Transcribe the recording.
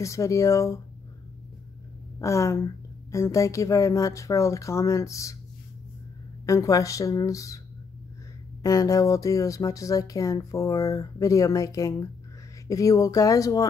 This video, and thank you very much for all the comments and questions, and I will do as much as I can for video making. If you guys want